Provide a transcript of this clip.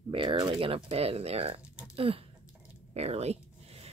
Barely gonna fit in there. Ugh, barely.